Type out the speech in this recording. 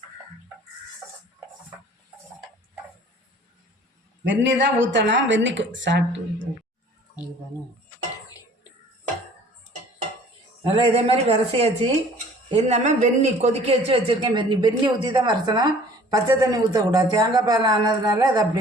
வெந்நி தான் ஊற்றணும். வெந்நி சாப்பிட்டு அதுதானே நல்லா இதே மாதிரி வரசியாச்சு. இல்லாமல் வெந்நி கொதிக்க வச்சு வச்சுருக்கேன். வெந்நி ஊற்றி தான் வரசணும். பச்சை தண்ணி ஊற்றக்கூடாது. தேங்காய் பால் ஆனதுனால அது அப்படி.